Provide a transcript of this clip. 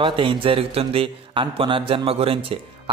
తర్వాత ఏం జరుగుతుంది అండ్ పునర్జన్మ గురించి.